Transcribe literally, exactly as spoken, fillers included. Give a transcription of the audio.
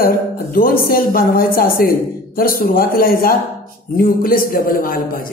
दोन सेल बनवायचा असेल तर सुरुवातीला याचा न्यूक्लियस डबल व्हायला पाहिजे.